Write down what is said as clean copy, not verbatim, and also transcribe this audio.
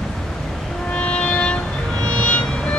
(no speech)